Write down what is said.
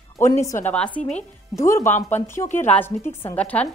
1989 में धुर वामपंथियों के राजनीतिक संगठन।